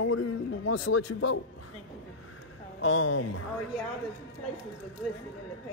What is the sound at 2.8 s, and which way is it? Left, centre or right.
Speech, left.